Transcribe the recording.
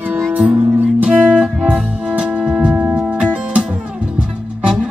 (no speech)